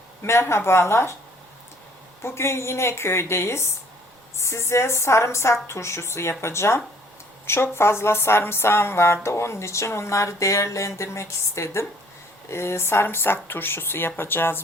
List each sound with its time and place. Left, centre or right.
0.2 s speech: left
2.2 s speech: left